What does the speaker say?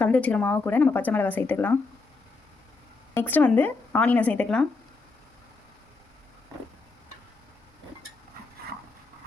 கலந்து வச்சுக்கிற மாவு கூட நம்ம பச்சை மிளகாய் சேர்த்துக்கலாம். நெக்ஸ்ட்டு வந்து ஆனியனை சேர்த்துக்கலாம்.